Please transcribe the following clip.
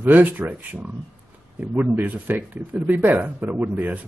Reverse direction, it wouldn't be as effective. It'd be better, but it wouldn't be as